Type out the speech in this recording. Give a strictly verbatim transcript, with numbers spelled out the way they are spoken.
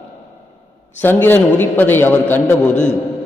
சந்திரன் உதிப்பதை அவர் கண்டபோது.